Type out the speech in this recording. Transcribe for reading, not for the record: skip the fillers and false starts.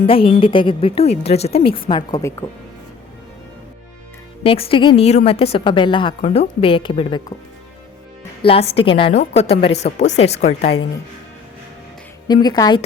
ಹಿಂಡಿ ತೆಗೆದುಬಿಟ್ಟು ಇದ್ರ ಜೊತೆ ಮಿಕ್ಸ್ ಮಾಡ್ಕೋಬೇಕು. ನೆಕ್ಸ್ಟಿಗೆ ನೀರು ಮತ್ತು ಸ್ವಲ್ಪ ಬೆಲ್ಲ ಹಾಕ್ಕೊಂಡು ಬೇಯಕ್ಕೆ ಬಿಡಬೇಕು. ಲಾಸ್ಟಿಗೆ ನಾನು ಕೊತ್ತಂಬರಿ ಸೊಪ್ಪು ಸೇರಿಸ್ಕೊಳ್ತಾ ಇದ್ದೀನಿ. ನಿಮಗೆ ಕಾಯಿ.